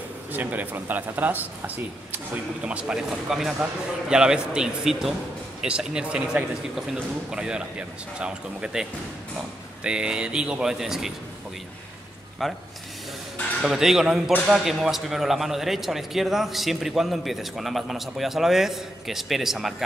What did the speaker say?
Siempre de frontal hacia atrás, así voy un poquito más parejo a tu caminata y a la vez te incito esa inercia inicial que tienes que ir cogiendo tú con ayuda de las piernas. O sea, vamos, como que te, ¿no? Te digo por dónde tienes que ir, un poquillo, ¿vale? Lo que te digo, no me importa que muevas primero la mano derecha o la izquierda, siempre y cuando empieces con ambas manos apoyadas a la vez, que esperes a marcar.